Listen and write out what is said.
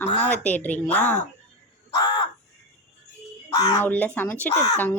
அம்மாவை தேடுறீங்களா? அம்மா உள்ளே சமைச்சிட்டு இருக்காங்க.